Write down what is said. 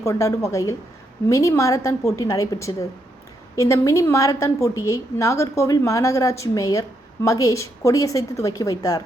கொண்டாடும் வகையில் mini marathon போட்டி நடைபெற்றது. இந்த மினி மாரத்தான் போட்டியை நாகர்கோவில் மாநகராட்சி மேயர் மகேஷ் கொடியசைத்து துவக்கி வைத்தார்.